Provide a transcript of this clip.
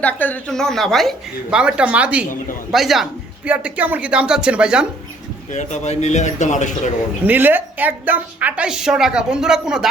ডাক্তারের একটু নর না ভাই, বামেরটা মাদি। ভাইজান, পেয়ারটা কেমন কি দাম চাচ্ছেন ভাইজান? পেয়ারটা ভাই নিলে একদম 2800 টাকা পড়বে। নিলে একদম 2800 টাকা। বন্ধুরা, কোনো।